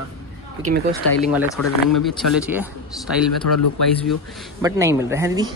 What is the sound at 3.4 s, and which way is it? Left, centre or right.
Speech, left.